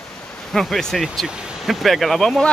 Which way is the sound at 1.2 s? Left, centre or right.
Centre.